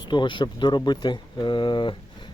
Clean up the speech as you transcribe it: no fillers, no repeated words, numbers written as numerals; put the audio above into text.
З того, щоб доробити.